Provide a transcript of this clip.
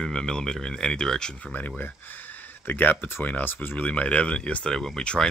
Him a millimeter in any direction from anywhere. The gap between us was really made evident yesterday when we trained.